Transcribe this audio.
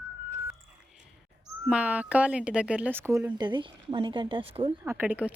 మా అక్క వాళ్ళ ఇంటి దగ్గరలో స్కూల్ ఉంటుంది, మణికంఠ స్కూల్. అక్కడికి.